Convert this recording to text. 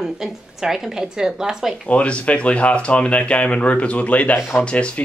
Compared to last week. Well, it is effectively half-time in that game, and Rupertswood lead that contest